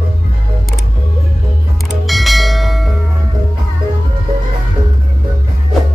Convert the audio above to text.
(no speech)